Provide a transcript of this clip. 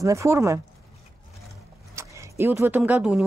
Формы. И вот в этом году у него